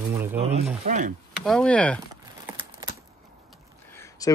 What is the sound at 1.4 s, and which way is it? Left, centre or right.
Speech, centre.